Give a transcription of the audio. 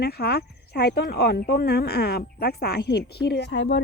นะคะ ใช้ต้นอ่อนต้มน้ำอาบ รักษาหิดขี้เรื้อนใช้บ